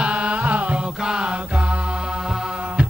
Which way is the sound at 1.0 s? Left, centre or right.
Centre.